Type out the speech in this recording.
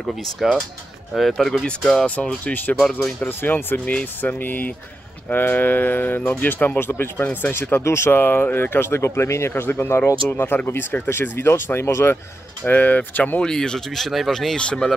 Targowiska. Targowiska są rzeczywiście bardzo interesującym miejscem i no gdzieś tam można powiedzieć w pewnym sensie ta dusza każdego plemienia, każdego narodu na targowiskach też jest widoczna i może w Ciamuli rzeczywiście najważniejszym elementem.